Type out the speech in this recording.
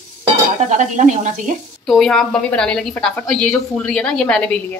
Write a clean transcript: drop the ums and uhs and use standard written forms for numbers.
आटा ज़्यादा गीला नहीं होना चाहिए। तो यहाँ मम्मी बनाने लगी फटाफट। और ये जो फूल रही है ना, ये मैंने बेली है।